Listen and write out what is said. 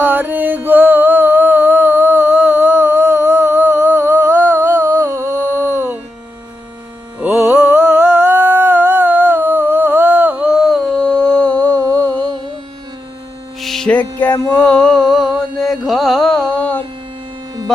গো। ও সে কেমন ঘর।